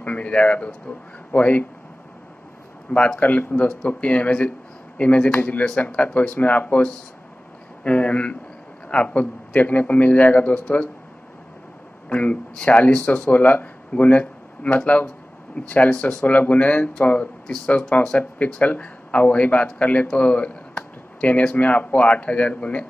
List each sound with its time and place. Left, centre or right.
0.0 s speech: left
2.9 s a man's voice: left
7.8 s speech: left
12.1 s speech: left
20.1 s a sound: left
21.5 s speech: left